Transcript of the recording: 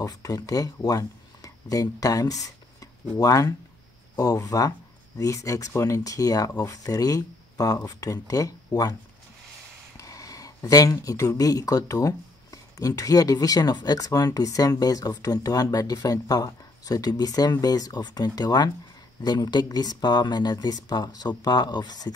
Of 21, then times 1 over this exponent here of 3 power of 21. Then it will be equal to, into here division of exponent with same base of 21 by different power, so it will be same base of 21, then we take this power minus this power, so power of